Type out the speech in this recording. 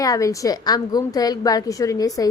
આવેલ છે. આમ ગુમ થયેલ બાળકિશોરીને સહી